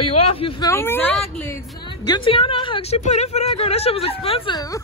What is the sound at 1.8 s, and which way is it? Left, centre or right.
A woman's voice, centre.